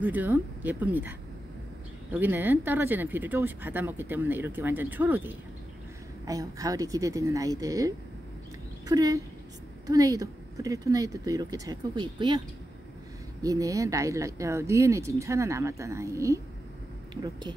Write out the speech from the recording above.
물좀 예쁩니다. 여기는 떨어지는 비를 조금씩 받아먹기 때문에 이렇게 완전 초록이에요. 아유, 가을이 기대되는 아이들. 프릴 토네이도도 이렇게 잘 크고 있고요. 얘는 라일락, 뉴에너지 하나 남았던 아이. 이렇게.